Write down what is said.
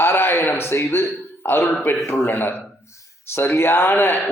பாராயணம் செய்து அருள் பெற்றுள்ளனர். சரியான.